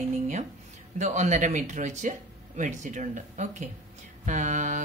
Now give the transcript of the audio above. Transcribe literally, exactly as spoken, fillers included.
Lining ഇത് ഒന്നര metre വെച്ച് മേടിച്ചിട്ടുണ്ട്. ഓക്കെ.